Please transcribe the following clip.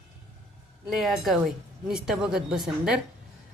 लय आगाव आहे, नुसतं बघत बसन. दर.